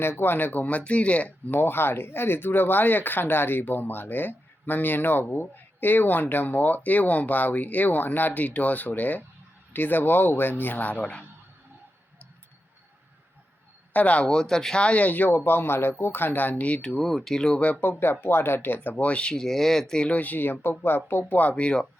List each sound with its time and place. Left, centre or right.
0.0 s speech: left
1.5 s speech: left
13.9 s speech: left
14.3 s speech: centre
16.9 s speech: centre
17.6 s speech: left
18.0 s speech: left; by 20.1 s centre
20.1 s speech: left
21.5 s speech: centre